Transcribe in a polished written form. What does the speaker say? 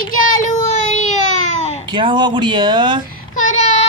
चालू हो रही है। क्या हुआ गुड़िया? खराब।